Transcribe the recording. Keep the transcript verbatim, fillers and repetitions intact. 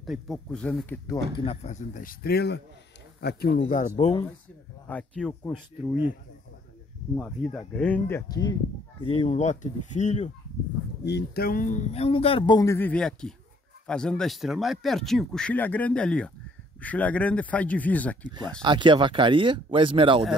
Tem poucos anos que estou aqui na Fazenda Estrela. Aqui um lugar bom. Aqui eu construí uma vida grande aqui, criei um lote de filho. Então é um lugar bom de viver aqui, Fazenda da Estrela. Mas é pertinho, Coxilha Grande ali, ó. Coxilha Grande faz divisa aqui quase. Aqui é a Vacaria ou é Esmeralda?